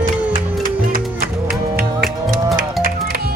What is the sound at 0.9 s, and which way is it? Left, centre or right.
Music, right.